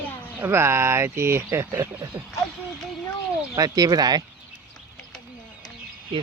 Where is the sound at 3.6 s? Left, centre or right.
Right.